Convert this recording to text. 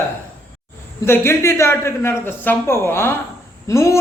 இந்த கிண்டி டாக்டருக்கு நடந்த சம்பவம் 100.